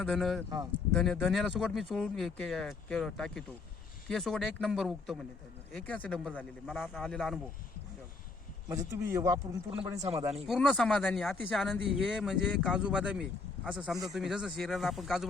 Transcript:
धन धन्याला सुगट मी चोळून हे टाकीतो, ते सुगट एक नंबर उगतं म्हणे. एकच नंबर झालेले मला आता आलेला अनुभव. म्हणजे तुम्ही हे वापरून पूर्णपणे समाधानी आहे? पूर्ण समाधानी, अतिशय आनंदी. हे म्हणजे काजू बदामी असं समजा तुम्ही, जसं शरीराला आपण काजू.